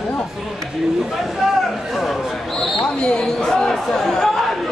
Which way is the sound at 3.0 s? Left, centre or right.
Centre.